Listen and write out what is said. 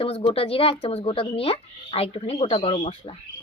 চামচ গোটা জিরা, 1 চামচ গোটা ধনিয়া আর একটুখানি গোটা গরম মশলা।